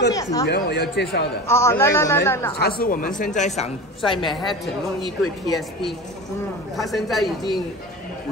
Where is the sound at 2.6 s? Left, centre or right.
Left.